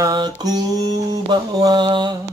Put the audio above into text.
Aku bawa.